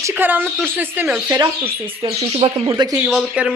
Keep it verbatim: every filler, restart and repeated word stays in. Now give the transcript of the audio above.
İçi karanlık dursun istemiyorum. Ferah dursun istiyorum. Çünkü bakın buradaki yuvalıklarımı